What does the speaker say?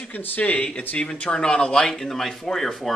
You can see it's even turned on a light in my foyer for